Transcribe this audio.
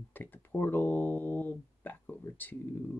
Take the portal back over to